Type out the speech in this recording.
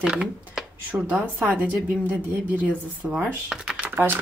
Göstereyim. Şurada sadece BİM'de diye bir yazısı var. Başka